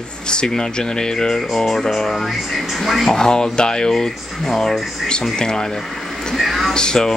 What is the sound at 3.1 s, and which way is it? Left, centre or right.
Speech, centre.